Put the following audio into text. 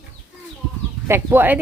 แตกปัวไอ้